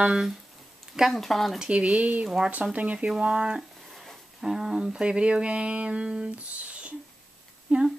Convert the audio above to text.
You guys can turn on the TV, watch something if you want, play video games, yeah.